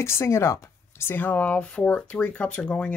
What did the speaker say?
Mixing it up. See how all 3 cups are going